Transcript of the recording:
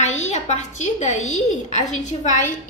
Aí, a partir daí, a gente vai